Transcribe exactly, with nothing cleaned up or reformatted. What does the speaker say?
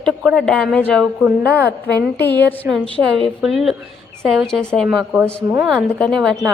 కూడా డ్యామేజ్ అవ్వకుండా twenty years నుంచి అవి ఫుల్ సేవ్ చేసాయి మా కోసము. అందుకనే వాటిని.